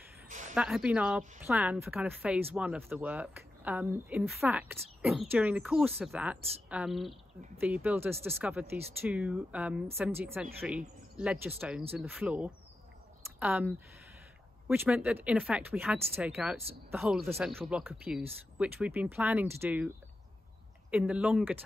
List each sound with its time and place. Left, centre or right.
0.3 s a sound: right
0.6 s speech: centre
20.9 s speech: centre